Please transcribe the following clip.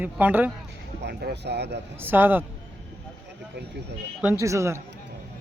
पांढरं? पांढरा सहा दात. सहा दात. त्याचे 25,000. 25,000.